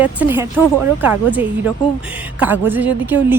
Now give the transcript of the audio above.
যাচ্ছেন এত বড় কাগজে, এইরকম কাগজে যদি কেউ।